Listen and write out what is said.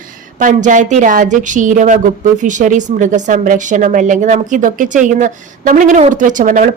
Panchayati Raj, ക്ഷീരവകുപ്പ്, fisheries, മൃഗസംരക്ഷണം, അല്ലെങ്കിൽ നമുക്ക് ഇതൊക്കെ ചെയ്യുന്ന നമ്മളിങ്ങനെ ഓർത്ത് വെച്ചാൽ മതി. നമ്മൾ.